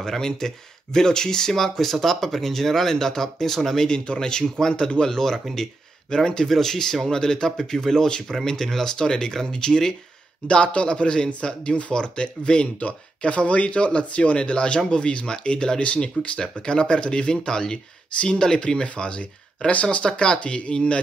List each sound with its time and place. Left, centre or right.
0.0 s speech: centre
4.0 s speech: left
6.4 s speech: centre
10.4 s speech: left
19.7 s speech: left
20.0 s speech: left
20.3 s speech: left